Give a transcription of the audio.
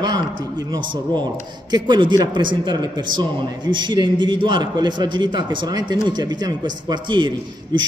Avanti il nostro ruolo, che è quello di rappresentare le persone, riuscire a individuare quelle fragilità che solamente noi che abitiamo in questi quartieri riusciamo.